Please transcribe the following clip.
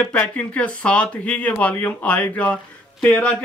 Packing के साथ ही ये वॉल्यूम आएगा। 13 के।